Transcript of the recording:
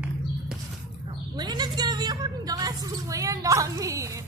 Landon's gonna be a fucking dumbass and land on me.